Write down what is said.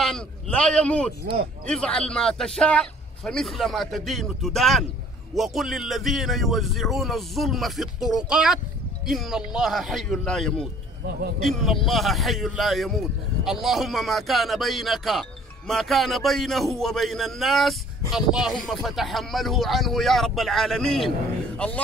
لا يموت. افعل ما تشاء فمثل ما تدين تدان. وقل للذين يوزعون الظلم في الطرقات إن الله حي لا يموت، إن الله حي لا يموت. اللهم ما كان بينك ما كان بينه وبين الناس اللهم فتحمله عنه يا رب العالمين.